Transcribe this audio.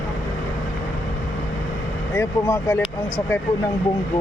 Ayan po mga kalip, ang sakay po ng Bunggo.